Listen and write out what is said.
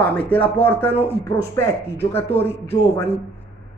Fame, te la portano i prospetti, i giocatori giovani.